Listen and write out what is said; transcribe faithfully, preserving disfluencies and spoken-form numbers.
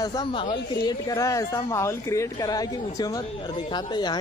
ऐसा माहौल क्रिएट करा है, ऐसा माहौल क्रिएट करा है कि पूछो मत। और दिखाते यहाँ।